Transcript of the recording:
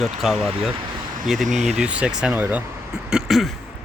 4 kW diyor. 7780 euro.